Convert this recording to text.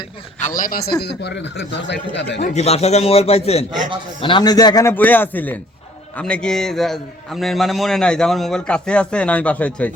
আল্লাহ বাঁচাইছে যে পরের ঘরে দরজায় টোকা দেয় না। কি বাসায় যা মোবাইল পাইছেন? মানে আপনি যে এখানে বইয়ে আছিলেন, আপনি কি আপনার মানে মনে নাই যে আমার মোবাইল কাছে আছে না আমি বাসায় থইছি?